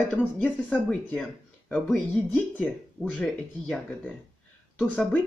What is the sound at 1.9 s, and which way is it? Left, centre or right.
Speech, centre.